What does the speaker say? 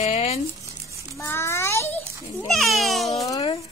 Then, My and then your